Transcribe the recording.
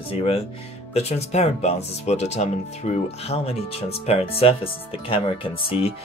0. The transparent bounces were determined through how many transparent surfaces the camera can see